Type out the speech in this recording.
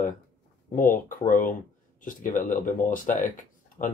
More chrome, just to give it a little bit more aesthetic. And